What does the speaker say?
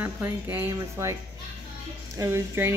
I play a game, it's like it was draining.